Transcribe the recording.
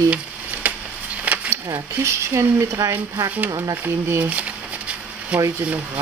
Die Kistchen mit reinpacken und da gehen die heute noch